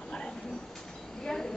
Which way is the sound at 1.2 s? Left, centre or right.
Centre.